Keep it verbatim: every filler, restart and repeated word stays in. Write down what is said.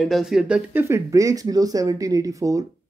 Candles here that if it breaks below seventeen eighty-four,